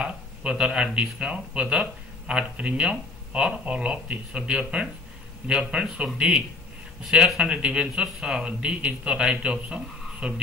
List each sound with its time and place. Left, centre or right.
0.0 s speech: centre